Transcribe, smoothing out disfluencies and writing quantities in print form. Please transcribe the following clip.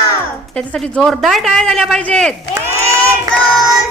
त्याच्यासाठी जोरदार टाळ्या झाल्या पाहिजेत.